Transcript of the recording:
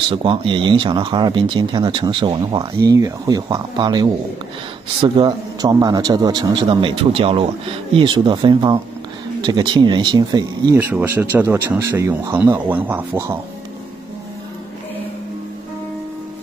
时光，也影响了哈尔滨今天的城市文化、音乐、绘画、芭蕾舞、诗歌，装扮了这座城市的每处角落。艺术的芬芳，这个沁人心肺。艺术是这座城市永恒的文化符号。